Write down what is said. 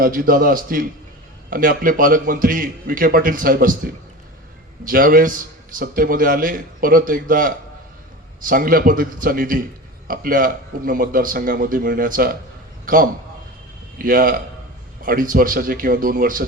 अजितदादा असतील आणि आपले पालकमंत्री विखे पाटील साहेब असतील, ज्यावेळेस सत्तेमध्ये आले, परत एकदा चांगल्या पद्धतीचा निधी आपल्या पूर्ण मतदारसंघामध्ये मिळण्याचा काम या 2.5 वर्षाचे किंवा 2 वर्षाच्या.